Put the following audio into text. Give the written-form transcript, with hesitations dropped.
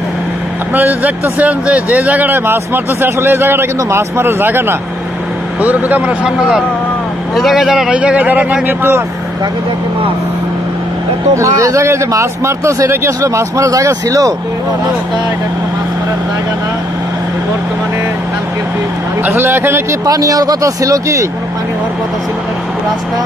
আপনারা দেখতেছেন যে যে জায়গাটায় মাছ মারতেছে, আসলে এই জায়গাটা কিন্তু মাছ মারার জায়গা না। হুজুর একটু আমরা সামনে যান, এই জায়গায় দাঁড়ান, এই জায়গায় দাঁড়ান, আমি একটু যে জায়গায় যে মাছ মারতেছে এটা কি আসলে মাছ মারার জায়গা ছিল? রাস্তা, এটা কোনো মাছ মারার জায়গা না। বর্তমানে কালকের আসলে এখানে কি পানি হওয়ার কথা ছিল? কি কোনো পানি হওয়ার কথা ছিল না, শুধু রাস্তা।